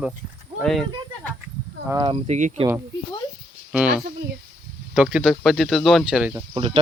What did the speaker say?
हा, मग ते घे की मग. तो तिथं, पण तिथं दोन चार आहेत पुढे.